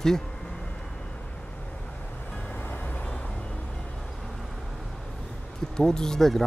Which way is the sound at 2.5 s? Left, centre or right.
Left.